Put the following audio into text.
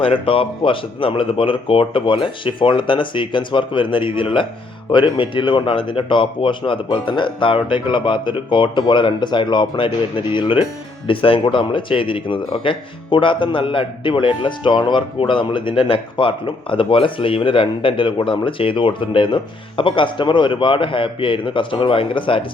അതിന്റെ ടോപ്പ് വശത്ത് നമ്മൾ ഇതുപോലെ ഒരു കോട്ട് പോലെ ഷിഫോണിൽ തന്നെ സീക്വൻസ് വർക്ക് വരുന്ന രീതിയിലുള്ള ഒരു മെറ്റീരിയൽ കൊണ്ടാണ് ഇതിന്റെ ടോപ്പ് പോർഷനും അതുപോലെ തന്നെ താഴോട്ടേക്കുള്ള ഭാഗത്തൊരു കോട്ട് പോലെ രണ്ട് സൈഡിൽ ഓപ്പൺ ആയിട്ട് വരുന്ന രീതിയിലുള്ളൊരു ഡിസൈൻ കൂടെ നമ്മൾ ചെയ്തിരിക്കുന്നത്. ഓക്കെ, കൂടാതെ നല്ല അടിപൊളിയായിട്ടുള്ള സ്റ്റോൺ വർക്ക് കൂടെ നമ്മൾ ഇതിന്റെ നെക്ക് പാർട്ടിലും അതുപോലെ സ്ലീവിന് രണ്ട് എൻഡിലും കൂടെ നമ്മൾ ചെയ്ത് കൊടുത്തിട്ടുണ്ടായിരുന്നു. അപ്പോൾ കസ്റ്റമർ ഒരുപാട് ഹാപ്പി ആയിരുന്നു. കസ്റ്റമർ ഭയങ്കര.